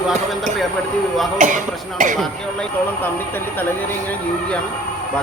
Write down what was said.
വിവാഹബന്ധം ഏർപ്പെടുത്തി വിവാഹബന്ധം പ്രശ്നമാണ്. ബാക്കിയുള്ള ഇത്തോളം തമ്മിൽ തല്ലി തലകയറി ഇങ്ങനെ ജീവിക്കുകയാണ്.